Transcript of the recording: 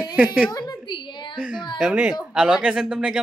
એવું નથી, એમ નહીં, આ લોકેશન તમને કેમ?